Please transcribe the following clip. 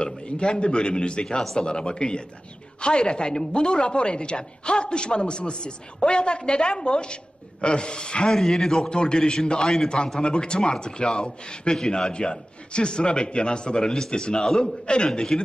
Kendi bölümünüzdeki hastalara bakın yeter. Hayır efendim, bunu rapor edeceğim. Halk düşmanı mısınız siz? O yatak neden boş? Öf, her yeni doktor gelişinde aynı tantana, bıktım artık ya. Peki Naciye Hanım, siz sıra bekleyen hastaların listesini alın, en öndekini